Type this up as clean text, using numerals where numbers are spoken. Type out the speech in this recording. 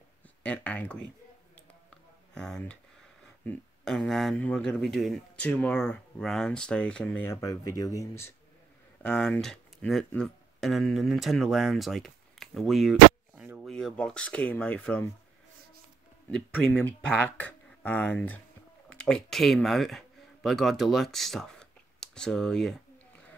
And angry. And then we're gonna be doing two more rants that you can make about video games. And then the Nintendo Land's like the Wii U box came out from the premium pack, and it came out, but I got deluxe stuff. So yeah.